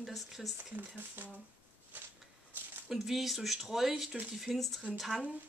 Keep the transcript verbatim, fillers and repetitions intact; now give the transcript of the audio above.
Das Christkind hervor. Und wie ich so strolch durch die finsteren Tannen.